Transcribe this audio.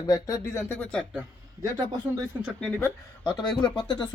একটা ডিজাইন থাকবে চারটা, যেটা পছন্দ স্ক্রিনশট নিয়ে নেবেন, অথবা এগুলো প্রত্যেকটা।